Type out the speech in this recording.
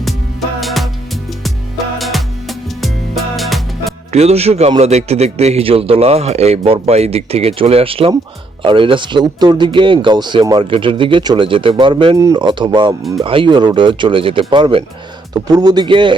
প্রিয় দর্শক, আমরা দেখতে দেখতে হিজলতলা এই বরপাই দিক থেকে চলে আসলাম। আর এই রাস্তাটা উত্তর দিকে গাউসিয়া মার্কেটের দিকে চলে যেতে পারবেন অথবা হাইওয়ে রোডেও চলে যেতে পারবেন। তো পূর্ব দিকে